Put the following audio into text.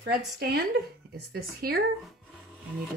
Thread stand is this here, and you just